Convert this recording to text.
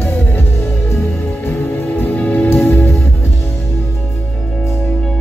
(no speech)